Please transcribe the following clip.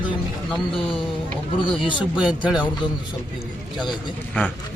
ನಮ್ಮದು ಒಬ್ರದ್ದು ಯೂಸುಫ್ ಬೈ ಅಂತೇಳಿ ಅವ್ರದ್ದೊಂದು ಸ್ವಲ್ಪ ಇಲ್ಲಿ ಜಾಗ ಇದೆ.